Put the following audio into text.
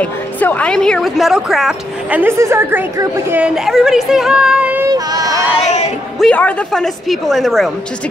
So I am here with Metalcraft, and this is our great group again. Everybody say hi. Hi. We are the funnest people in the room, just to